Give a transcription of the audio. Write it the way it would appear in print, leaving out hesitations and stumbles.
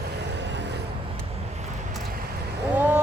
โอ้